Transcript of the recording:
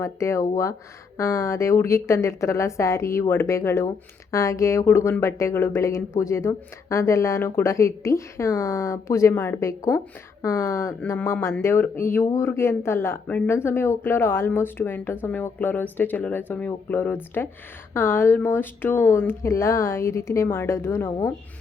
ಮತ್ತು ಅವ್ವ ಅದೇ ಹುಡ್ಗಿಗೆ ತಂದಿರ್ತಾರಲ್ಲ ಸ್ಯಾರಿ, ಒಡವೆಗಳು, ಹಾಗೆ ಹುಡುಗನ ಬಟ್ಟೆಗಳು ಬೆಳಗಿನ ಪೂಜೆದು ಅದೆಲ್ಲನೂ ಕೂಡ ಇಟ್ಟು ಪೂಜೆ ಮಾಡಬೇಕು. ನಮ್ಮ ಮನೆದೇವ್ರು ಇವ್ರಿಗೆ ಅಂತಲ್ಲ, ವೆಂಕಟರಮಣ ಸ್ವಾಮಿ ಒಕ್ಲೋರು ಆಲ್ಮೋಸ್ಟು ವೆಂಕಟರಮಣ ಸ್ವಾಮಿ ಒಕ್ಲೋರು ಅಷ್ಟೇ, ಚೆಲುವರಾಯ ಸ್ವಾಮಿ ಒಕ್ಲೋರು ಅಷ್ಟೇ, ಆಲ್ಮೋಸ್ಟು ಎಲ್ಲ ಈ ರೀತಿಯೇ ಮಾಡೋದು ನಾವು.